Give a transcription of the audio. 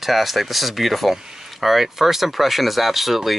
Fantastic. This is beautiful. All right, first impression is absolutely